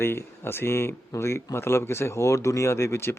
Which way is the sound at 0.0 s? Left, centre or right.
Left.